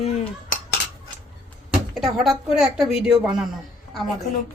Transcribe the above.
এটা হঠাৎ করে একটা ভিডিও বানানো আমাদের।